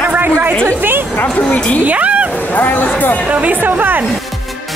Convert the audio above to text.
Ride rides with me? After we eat? Yeah. All right, let's go. It'll be so fun.